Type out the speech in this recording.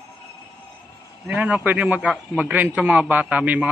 Ayan, oh, pwede mag-rent yung mga bata. May mga